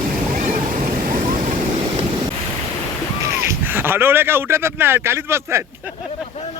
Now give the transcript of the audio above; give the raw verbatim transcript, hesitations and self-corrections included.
हडवळे का उठतच नाही, खालीच बसतायत.